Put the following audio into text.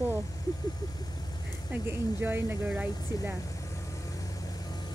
Nag-enjoy, nag-ride sila.